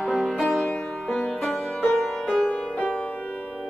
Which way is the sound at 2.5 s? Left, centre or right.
Left.